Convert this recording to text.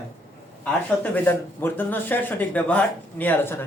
আর সত্যবিধান মূর্ধন্যস্বয়ের সঠিক ব্যবহার নিয়ে আলোচনা।